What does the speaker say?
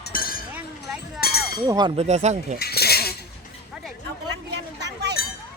แห้งหลายเทื่อแล้ว โอ้ฮ้อนเป็นตาสั่งแท้ เขาได้เอากำลังเรียนตั้งไว้